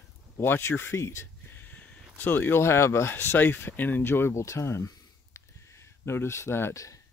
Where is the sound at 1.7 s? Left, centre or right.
Left.